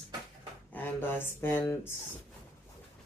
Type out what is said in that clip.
And I spent